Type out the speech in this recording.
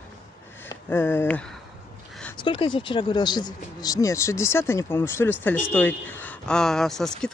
Сколько я тебе вчера говорила? Нет, 60, я не помню, что ли стали стоить. А со скидкой.